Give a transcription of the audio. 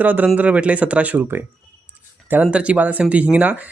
दर भेटले 1700 रुपये. त्यानंतरची बाजार समिती हिंगणा.